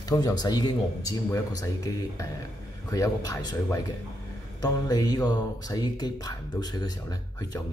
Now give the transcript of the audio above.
通常洗衣機我唔知每一個洗衣機佢有一個排水位嘅。當你呢個洗衣機排唔到水嘅時候咧，佢就。